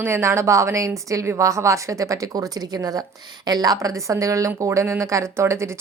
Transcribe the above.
എന്നാണ് ഭാവന ഇൻസ്റ്റയിൽ വിവാഹ വാർഷികത്തെപ്പറ്റി കുറിച്ചിരിക്കുന്നത്. എല്ലാ പ്രതിസന്ധികളിലും കൂടെ നിന്ന് കരുത്തോടെ തിരിച്ചു.